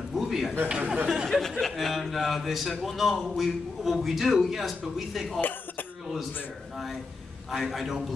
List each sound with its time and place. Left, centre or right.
0.1 s a sound: centre
0.7 s speech: centre
1.0 s speech: centre
7.5 s speech: centre